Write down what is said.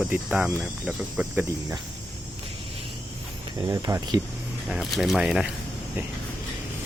ดติดตามนะครับ แล้วก็กดกระดิ่งนะ ให้ไม่พลาดคลิปนะครับใหม่ๆนะนี่